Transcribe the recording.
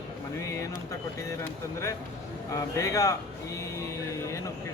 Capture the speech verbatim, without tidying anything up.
ಮನವಿ ಏನು ಅಂತ ಕೊಟ್ಟಿದ್ದೀರ ಅಂತಂದರೆ, ಬೇಗ ಈ ಏನು.